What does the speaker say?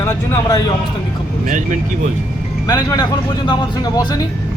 জানার জন্য আমরা এই অবস্থান বিক্ষোভ করছি। ম্যানেজমেন্ট কি বলছে? ম্যানেজমেন্ট এখনো পর্যন্ত আমাদের সঙ্গে বসেনি।